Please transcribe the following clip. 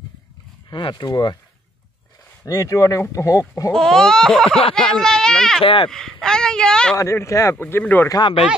ห้าตัว นี่ตัวหนึ่งหกหก โอ้ หก เต็มเลยอะ มันแคบ เอายังเยอะ อันนี้มันแคบเมื่อกี้มันโดดข้ามไป